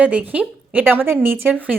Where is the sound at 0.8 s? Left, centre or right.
Right.